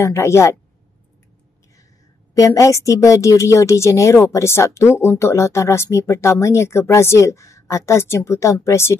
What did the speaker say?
Rakyat. PMX tiba di Rio de Janeiro pada Sabtu untuk lawatan rasmi pertamanya ke Brazil atas jemputan Presiden.